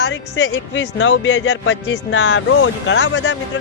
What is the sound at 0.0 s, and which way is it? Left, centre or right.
A man's voice, left.